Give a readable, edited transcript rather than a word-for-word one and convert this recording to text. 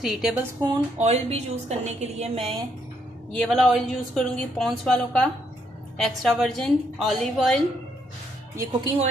3 tablespoon. Oil भी use करने के लिए मैं ये वाला ऑयल यूज़ करूँगी, पॉन्ड्स वालों का extra virgin olive oil. ये कुकिंग ऑयल।